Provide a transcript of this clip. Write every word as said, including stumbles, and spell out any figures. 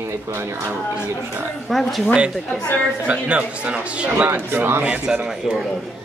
They put on your arm when you get a shot. Why would you want to lick it? If I, no, because then I'll like grow plants out of my ear.